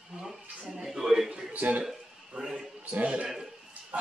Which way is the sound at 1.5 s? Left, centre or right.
Right.